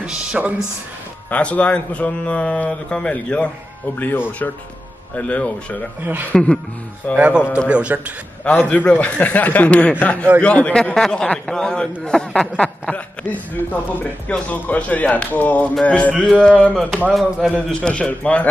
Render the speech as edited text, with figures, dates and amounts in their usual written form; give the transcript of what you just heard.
Sjans. Nei, så det er enten sånn du kan velge da, å bli overkjørt eller overkjøre. Så, Jeg valgte å bli overkjørt. Ja, du ble Du hadde ikke noe valg, du. Hvis du tar på brekket, og så kjører jeg på med Hvis du møter meg, da, eller du skal kjøre på meg.